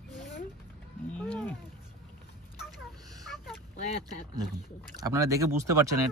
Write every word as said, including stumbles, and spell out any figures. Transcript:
দেখুন, আপনারা দেখে বুঝতে পারছেন।